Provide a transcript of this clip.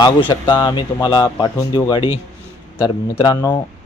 मागू शकता, आम्ही तुम्हाला पाठवून देऊ गाडी. तर मित्रांनो.